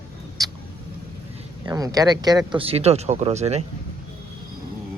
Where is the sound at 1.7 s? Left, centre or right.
Centre.